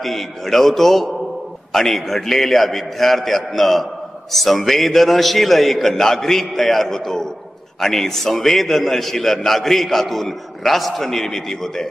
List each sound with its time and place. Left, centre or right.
0.0 s a man's voice: centre